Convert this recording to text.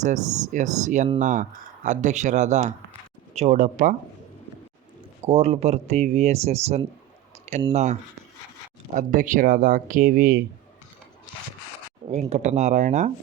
VSSSNನ ಅಧ್ಯಕ್ಷರಾದ ಚೌಡಪ್ಪ, ಕೋರ್ಲಪರ್ತಿ VSSNನ ಅಧ್ಯಕ್ಷರಾದ KV Venkatanarayana.